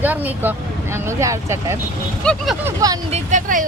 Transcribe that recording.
ഉറങ്ങിക്കോ, ഞങ്ങൾ ചാടിച്ചട്ടെ. വണ്ടിത്തെ ഡ്രൈവർ.